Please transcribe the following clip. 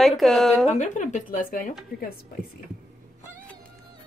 I'm gonna put a bit less because I know paprika is spicy.